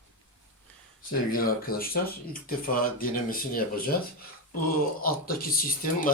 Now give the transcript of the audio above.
Sevgili arkadaşlar, ilk defa denemesini yapacağız. Bu alttaki sistem.